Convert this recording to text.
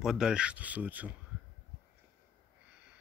Подальше тусуются.